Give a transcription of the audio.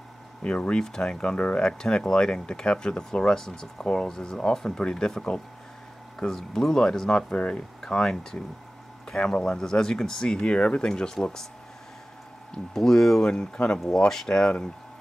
Your reef tank under actinic lighting to capture the fluorescence of corals is often pretty difficult because blue light is not very kind to camera lenses. As you can see here, everything just looks blue and kind of washed out and